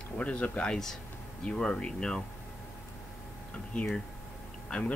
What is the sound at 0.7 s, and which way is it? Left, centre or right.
Speech, centre.